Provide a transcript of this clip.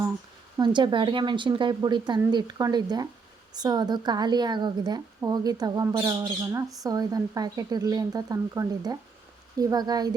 ಮುಂಚೆ ಬ್ಯಾಡಗಿ ಮೆಣಸಿನ್ಕಾಯಿ ಪುಡಿ ತಂದು ಇಟ್ಕೊಂಡಿದ್ದೆ. ಸೊ ಅದು ಖಾಲಿ ಆಗೋಗಿದೆ, ಹೋಗಿ ತೊಗೊಂಬರೋವರೆಗೂ. ಸೊ ಇದೊಂದು ಪ್ಯಾಕೆಟ್ ಇರಲಿ ಅಂತ ತಂದ್ಕೊಂಡಿದ್ದೆ. ಇವಾಗ ಇದು.